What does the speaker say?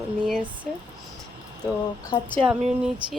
নিয়ে এসছে, তো খাচ্ছে, আমিও নিয়েছি।